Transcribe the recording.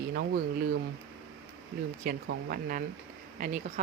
น้องหวึงลืมเขียนของวันนั้น อันนี้ก็เข้า